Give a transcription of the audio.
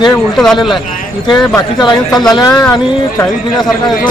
हे उलटं झालेलं आहे. इथे बाकीच्या लाईन चालू झाल्या आहे आणि चाळीस बिघासारखा जो.